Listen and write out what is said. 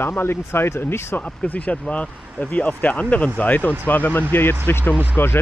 Damaligen Zeit nicht so abgesichert war wie auf der anderen Seite. Und zwar, wenn man hier jetzt Richtung Zgorzelec